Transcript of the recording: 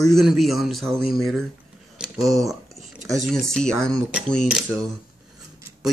Are you gonna be on this Halloween, Mater? Well, as you can see, I'm a queen, so. But